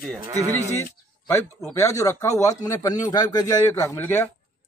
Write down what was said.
तीसरी चीज भाई, रुपया जो रखा हुआ तुमने पन्नी उठाए कह दिया 1 लाख मिल गया।